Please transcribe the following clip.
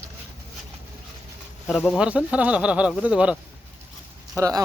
হরা বাবা, হরছেন, হরা হরা হরা হরা, গুটে হরা হরা।